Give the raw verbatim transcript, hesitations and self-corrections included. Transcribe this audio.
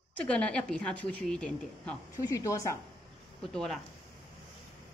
这个呢要比它出去一点点，哈，出去多少？不多啦。